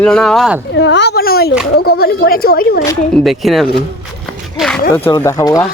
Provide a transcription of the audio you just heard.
না আবার। হ্যাঁ, বানাইলো ও কবলে পড়েছে, ওই পড়েছে। দেখি না আমি। তো চলো দেখাবো গা।